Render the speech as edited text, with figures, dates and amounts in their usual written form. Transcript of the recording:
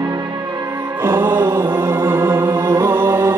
Oh.